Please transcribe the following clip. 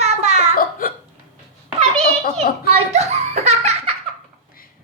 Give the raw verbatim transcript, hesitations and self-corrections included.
Baba. Tabii ki. Ay dur.